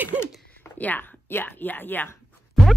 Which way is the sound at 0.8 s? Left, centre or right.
Left.